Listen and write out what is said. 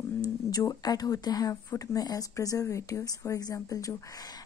जो ऐड होते हैं फूड में as preservatives, for example जो।